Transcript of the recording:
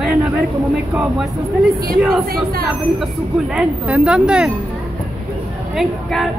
Vayan a ver cómo me como estos deliciosos cabritos suculentos. ¿En dónde? En